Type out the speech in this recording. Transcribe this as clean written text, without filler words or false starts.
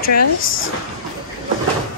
Dress.